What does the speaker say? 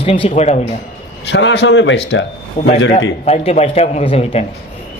মুসলিম seat কয়টা হইলা? সারা আসামে 22টা মেজরিটি। 22টা কংগ্রেসে হইতা নি?